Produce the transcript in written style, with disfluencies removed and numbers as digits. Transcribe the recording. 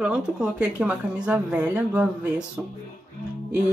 Pronto, coloquei aqui uma camisa velha do avesso. E